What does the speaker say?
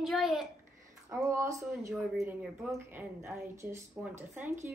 Enjoy it. I will also enjoy reading your book, and I just want to thank you.